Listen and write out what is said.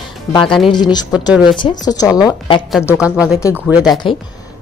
বাগানের জিনিসপত্র রয়েছে। সো চলো একটা দোকান তোমাদেরকে ঘুরে দেখাই।